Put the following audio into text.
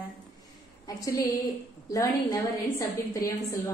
Actually learning never ends அப்படின்னு பெரியவங்க சொல்லுவாங்க.